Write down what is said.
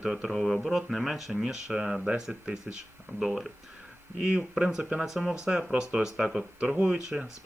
Торговий оборот не менше ніж 10 тисяч доларів. І, в принципі, на цьому все. Просто ось так от торгуючи.